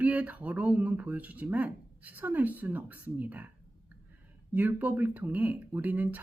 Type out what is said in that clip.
우리의 더러움은 보여주지만 씻어낼 수는 없습니다. 율법을 통해 우리는